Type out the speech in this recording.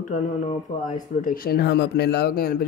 Turn on off ice protection. हम अपने lock.